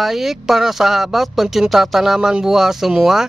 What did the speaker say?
Baik para sahabat pencinta tanaman buah semua.